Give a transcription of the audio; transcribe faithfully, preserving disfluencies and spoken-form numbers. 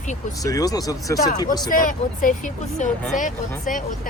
Фікусів. Серйозно? Це, це все Да, оце, фікуси, так? Оце фікуси, оце, оце, оце.